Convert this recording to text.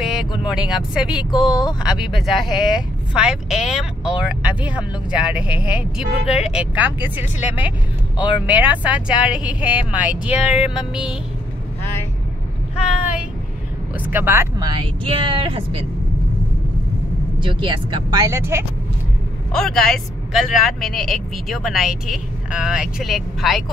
Good morning आप सभी को। अभी बजा है 5 AM और अभी हम लोग जा रहे हैं डिब्रूगढ़ एक काम के सिलसिले में और मेरा साथ जा रही है my dear mummy. Hi. Hi. उसके बाद my dear husband जो कि आज का पायलट है। और गाइस, कल रात मैंने एक वीडियो बनाई थी, एक्चुअली एक भाई को।